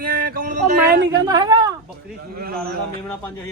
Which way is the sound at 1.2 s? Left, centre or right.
Centre.